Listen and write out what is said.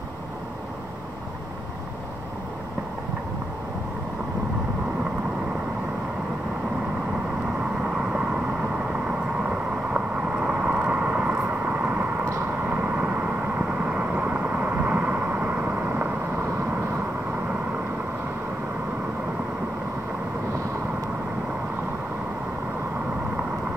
(no speech)